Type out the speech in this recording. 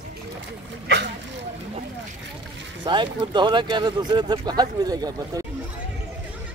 साय खुद दौरा कर रहे, दूसरे तो कहाँ से मिलेगा बताइए।